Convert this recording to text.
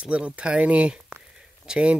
Little tiny chain.